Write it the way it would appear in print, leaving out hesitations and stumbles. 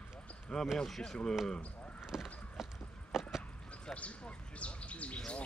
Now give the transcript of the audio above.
Ah merde, je suis sur le...